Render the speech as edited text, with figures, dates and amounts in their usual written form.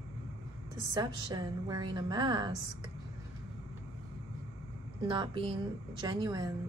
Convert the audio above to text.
Deception, wearing a mask, not being genuine.